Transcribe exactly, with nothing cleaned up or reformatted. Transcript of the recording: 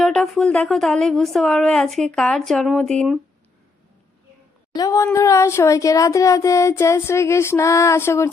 ভিডিওটা ফুল দেখো, তাহলেই বুঝতে পারবে আজকে কার জন্মদিন। হ্যালো বন্ধুরা, সবাইকে রাধে রাধে, জয় শ্রীকৃষ্ণ। আশা করছি।